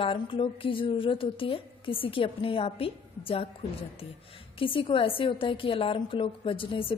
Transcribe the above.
Alarm clock की ज़रूरत होती है, किसी की अपने आप ही जाग खुल जाती है। किसी को ऐसे होता है कि अलार्म क्लॉक बजने से।